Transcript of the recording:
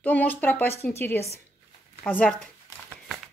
То может пропасть интерес, азарт.